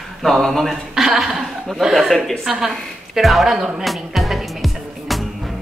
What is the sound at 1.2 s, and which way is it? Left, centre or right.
A woman's voice, centre.